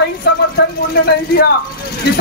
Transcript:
समर्थन मूल्य नहीं दिया।